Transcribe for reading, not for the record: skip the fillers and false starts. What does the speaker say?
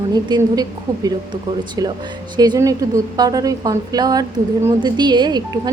অনেক দিন ধরে খুব বিরক্ত করেছিল, সেই জন্য একটু দুধ পাউডার ওই কর্নফ্লাওয়ার দুধের মধ্যে দিয়ে একটুখানি।